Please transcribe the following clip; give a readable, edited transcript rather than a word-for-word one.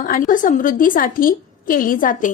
आणि समृद्धीसाठी केली जाते.